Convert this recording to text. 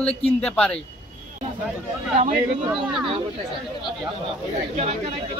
কিনতে পারে।